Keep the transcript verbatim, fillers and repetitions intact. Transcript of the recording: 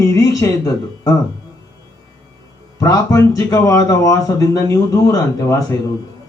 ನಿರೀಕ್ಷೆ ಇದ್ದದ್ದು. ಹ. ಪ್ರಾಪಂಚಿಕವಾದ ವಾಸದಿಂದ ನೀವು ದೂರ ಅಂತೆ ವಾಸ ಇರುವುದು.